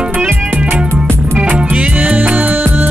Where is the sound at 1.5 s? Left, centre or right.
Right.